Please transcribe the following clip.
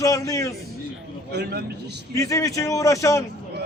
Israrlıyız. Bizim için uğraşan,